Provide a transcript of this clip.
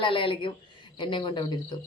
അലയ്ക്കും, എന്നെ കൊണ്ട് അവിടെ ഇരുത്തും.